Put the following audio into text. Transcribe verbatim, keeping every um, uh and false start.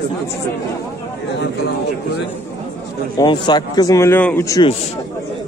O'n sakkiz million uch yuz.